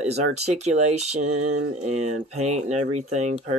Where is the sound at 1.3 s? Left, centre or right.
Right.